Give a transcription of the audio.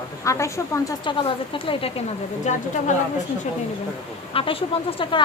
2850 টাকা বাজেট থাকলে এটা কেনা যাবে। যার যেটা ভালো লাগবে স্ক্রিনশট নিয়ে নেবেন। 2850 টাকার।